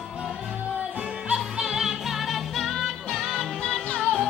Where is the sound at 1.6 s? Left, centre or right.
Centre.